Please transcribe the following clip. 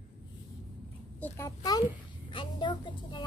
Ikatan anduh ke.